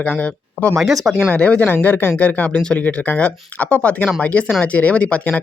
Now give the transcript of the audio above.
இருக்காங்க. அப்போ மகேஷ் பார்த்தீங்கன்னா ரேவதி நான் எங்கே இருக்கேன் எங்கே இருக்கேன் அப்படின்னு சொல்லிக்கிட்டு இருக்காங்க. அப்போ பார்த்தீங்கன்னா மகேஷ் நினச்சி ரேவதி பார்த்தீங்கன்னா.